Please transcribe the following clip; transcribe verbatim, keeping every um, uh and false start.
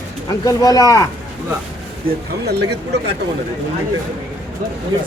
Uncle बोला. ते थांब ना, लगेच पुढं काटा होणार आहे. दोन मिनिटं.